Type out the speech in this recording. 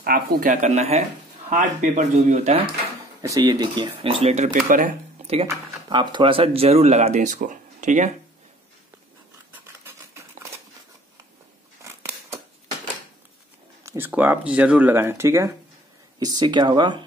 आपको क्या करना है, हार्ड पेपर जो भी होता है, जैसे ये देखिए इंसुलेटर पेपर है, ठीक है, आप थोड़ा सा जरूर लगा दें इसको, ठीक है। इसको आप जरूर लगाएं, ठीक है। इससे क्या होगा,